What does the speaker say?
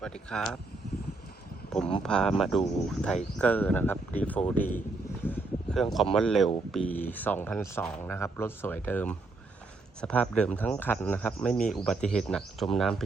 วัสดีครับ ผมพามาดูไทเกอร์นะครับ D4D เครื่อง common rail ปี 2002 นะครับ รถสวยเดิม สภาพเดิมทั้งคันนะครับ ไม่มีอุบัติเหตุหนักจมน้ำ